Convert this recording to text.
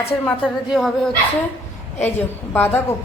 মাছের মাথাটা দিয়ে হবে হচ্ছে এই যে বাঁধাকপি।